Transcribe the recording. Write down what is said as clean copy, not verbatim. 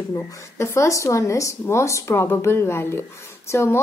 Know. The first one is most probable value. So